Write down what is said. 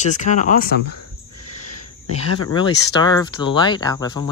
Which is kind of awesome. They haven't really starved the light out of them.